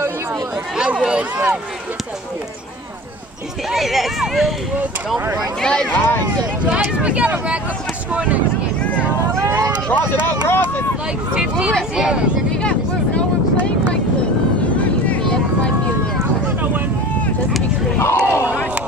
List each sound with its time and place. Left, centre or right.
0.7 s speech: centre
3.7 s speech: centre
5.6 s speech: centre
5.9 s speech: left
6.6 s speech: centre
9.8 s speech: left
11.3 s speech: centre
17.9 s battle cry: left